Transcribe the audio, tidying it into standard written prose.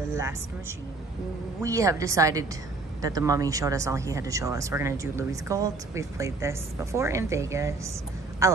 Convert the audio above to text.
Last machine. We have decided that the mummy showed us all he had to show us. We're gonna do Louis Gold. We've played this before in Vegas. I